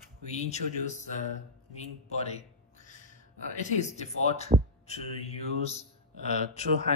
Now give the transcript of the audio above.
We introduce the main body. It is default to use